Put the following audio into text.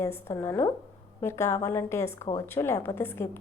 వేస్తున్నాను. మీరు కావాలంటే వేసుకోవచ్చు, లేకపోతే స్కిప్.